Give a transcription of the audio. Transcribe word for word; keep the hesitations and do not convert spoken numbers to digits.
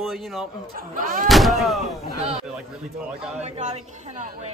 You know. The like really tall guy. Oh my god, I cannot wait.